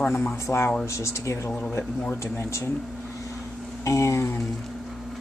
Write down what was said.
Front of my flowers just to give it a little bit more dimension. And